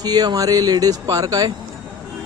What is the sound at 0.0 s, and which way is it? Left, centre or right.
Speech, right.